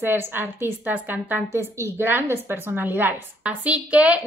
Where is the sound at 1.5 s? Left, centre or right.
Right.